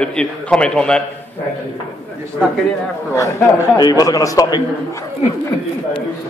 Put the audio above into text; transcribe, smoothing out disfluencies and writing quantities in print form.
Comment on that. Thank you. You snuck it in after all. He wasn't going to stop me.